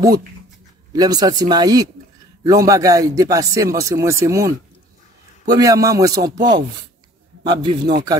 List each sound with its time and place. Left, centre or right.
0.9 s speech: centre
5.5 s speech: centre
7.4 s speech: centre